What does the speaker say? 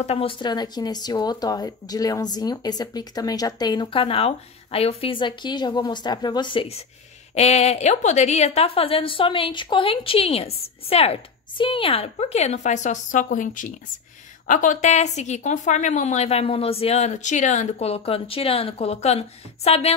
Vou tá mostrando aqui nesse outro, ó, de leãozinho. Esse aplique também já tem no canal. Aí eu fiz aqui, já vou mostrar pra vocês. Eu poderia tá fazendo somente correntinhas, certo? Sim, Yara, por que não faz só correntinhas? Acontece que conforme a mamãe vai manuseando, tirando, colocando, tirando, colocando, sabendo